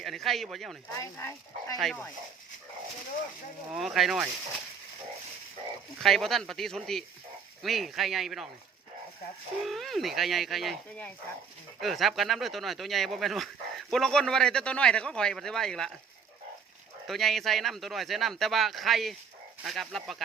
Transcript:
อันนี้ไข่อยู่บ่เจ้านี่ ไข่ ไข่ ไข่บ่ น้อย อ๋อ ไข่น้อย ไข่บ่ทันปฏิสนธิ นี่ไข่ใหญ่พี่น้องนี่ นี่ไข่ใหญ่ ไข่ใหญ่ ตัวใหญ่สับ เออ สับกันนำเด้อ ตัวน้อยตัวใหญ่ บ่แม่นว่าผู้ลางคนว่าได้แต่ตัวน้อย แต่ของข่อยบ่ได้ว่าอีกละ ตัวใหญ่ใส่นำ ตัวน้อยใส่นำ แต่ว่าไข่นะครับ รับประกัน